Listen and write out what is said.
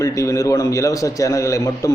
TV நிறுவனம் இலவச சேனல்களை மட்டும்.